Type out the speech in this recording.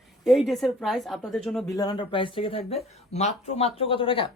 এই ড্রেসের প্রাইস আপনাদের জন্য বিলাল প্রাইস থেকে থাকবে মাত্র মাত্র কত টাকা?